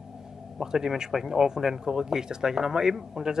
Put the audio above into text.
Macht er dementsprechend auf und dann korrigiere ich das gleiche nochmal eben und dann